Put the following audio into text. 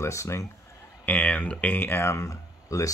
Listening and AM listening.